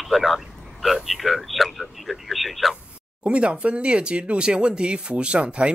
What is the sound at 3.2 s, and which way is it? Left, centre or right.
Speech, right.